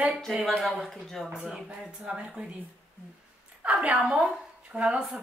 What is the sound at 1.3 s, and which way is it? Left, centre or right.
Speech, centre.